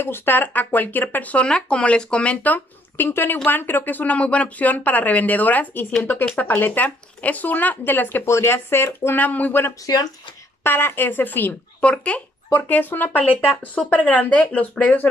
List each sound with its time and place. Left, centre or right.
0.0 s speech: left
8.3 s speech: left
9.2 s speech: left
11.8 s speech: centre
12.5 s speech: left